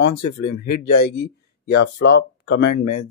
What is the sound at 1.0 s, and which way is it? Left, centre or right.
Speech, left.